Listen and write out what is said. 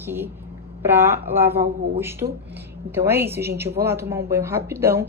Aqui pra lavar o rosto. Então é isso, gente. Eu vou lá tomar um banho rapidão.